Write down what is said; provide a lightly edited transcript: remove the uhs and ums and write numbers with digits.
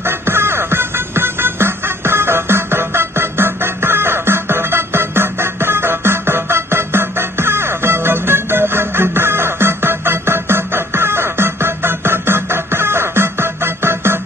Walau indah berguna.